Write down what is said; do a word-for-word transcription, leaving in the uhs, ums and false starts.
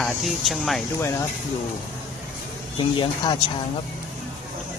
ที่เชียงใหม่ด้วยนะครับ อยู่ เยื้องๆท่าช้างครับ